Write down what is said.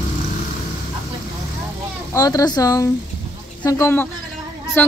Otros son como.